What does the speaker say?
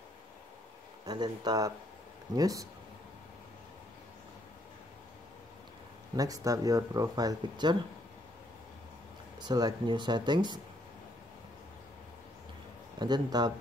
and then tap news. Next, tap your profile picture, select new settings, and then tap